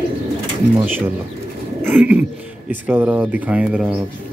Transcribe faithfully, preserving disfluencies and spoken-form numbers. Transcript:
माशाल्लाह। इसका ज़रा दिखाएं ज़रा।